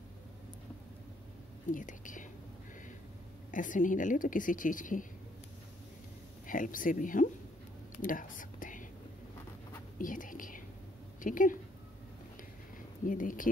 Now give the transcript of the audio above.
ये देखिए, ऐसे नहीं डालिए तो किसी चीज़ की हेल्प से भी हम डाल सकते हैं। ये देखिए, ठीक है, ये देखिए।